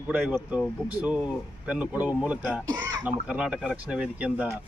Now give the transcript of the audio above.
ಕೂಡ ಇವತ್ತು books, pen ಕೊಡುವ ಮೂಲಕ ನಮ್ಮ ಕರ್ನಾಟಕ ರಕ್ಷಣಾ ವೇದಿಕೆಯಿಂದ.